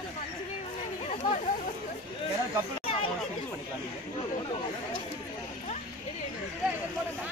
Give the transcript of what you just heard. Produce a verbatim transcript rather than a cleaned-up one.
யாராவது couple change பண்ணிக்கலாம் நீங்க.